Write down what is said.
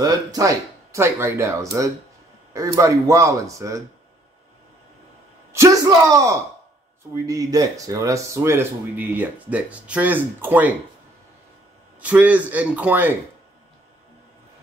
Son. Tight. Tight right now, son. Everybody wildin', son. Trizzla! That's what we need next, yo. I swear that's what we need next. Triz and Quang. Triz and Quang.